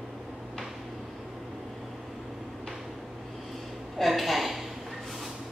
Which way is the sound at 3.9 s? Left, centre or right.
Centre.